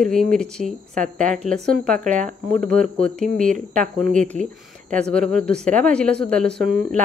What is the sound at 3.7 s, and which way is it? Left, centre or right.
Speech, right.